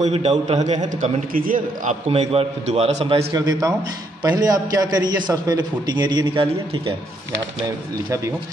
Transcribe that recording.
कोई भी डाउट रह गया है तो कमेंट कीजिए, आपको मैं एक बार फिर दोबारा समराइज़ कर देता हूँ। पहले आप क्या करिए, सबसे पहले फुटिंग एरिया निकालिए, ठीक है, यहाँ पर मैं लिखा भी हूँ।